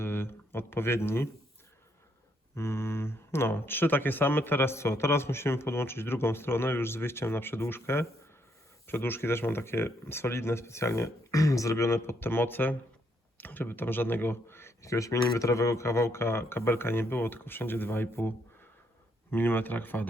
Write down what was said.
odpowiedni. No, trzy takie same. Teraz co? Teraz musimy podłączyć drugą stronę już z wyjściem na przedłużkę. Przedłużki też mam takie solidne, specjalnie zrobione pod te moce, żeby tam żadnego jakiegoś milimetrowego kawałka kabelka nie było, tylko wszędzie 2,5 mm kwadrat.